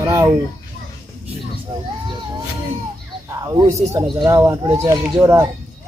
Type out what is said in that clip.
Dharau. Ah, huyu sister anadharau, anatuletea vijora hapa.